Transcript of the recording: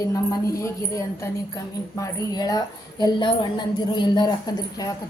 ನಮ್ಮ ಮನೆ ಹೇಗಿದೆ ಅಂತ ನೀವು ಕಮೆಂಟ್ ಮಾಡಿ. ಎಲ್ಲರೂ ಅಣ್ಣಂದಿರು, ಎಲ್ಲರೂ ಅಕ್ಕಂದಿರು ಕೇಳಕತ್ತಾರೆ.